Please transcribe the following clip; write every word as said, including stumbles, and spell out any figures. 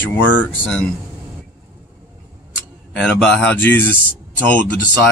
Works, and, and about how Jesus told the disciples.